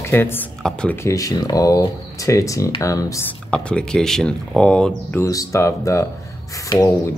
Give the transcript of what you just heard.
Application or 13 amps application, all those stuff that fall.